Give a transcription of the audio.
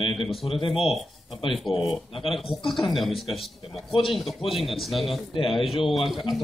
でもそれでもやっぱりこうなかなか国家間では難しくても、個人と個人がつながって愛情を与